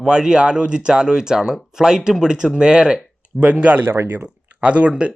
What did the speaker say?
വഴി ആലോചിച്ചാലോചിച്ചാണ് ഫ്ലൈറ്റും പിടിച്ച് നേരെ ബംഗാളിലിറങ്ങിയത്. അതുകൊണ്ട്